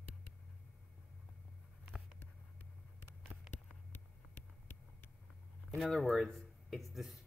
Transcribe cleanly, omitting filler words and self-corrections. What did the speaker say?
In other words, it's the